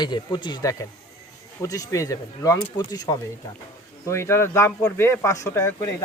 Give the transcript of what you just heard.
এই যে 25 দেখেন, 25 পেয়ে যাবেন, লং 25 হবে এটা। তো এটার দাম পড়বে 500 টাকা করে। এটা।